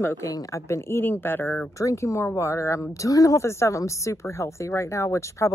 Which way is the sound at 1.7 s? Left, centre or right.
Left.